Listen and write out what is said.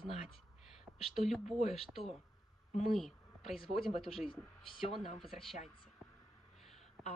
Знать, что любое, что мы производим в эту жизнь, все нам возвращается.